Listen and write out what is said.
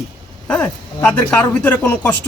হ্যাঁ, তাদের কারোর ভিতরে কোনো কষ্ট।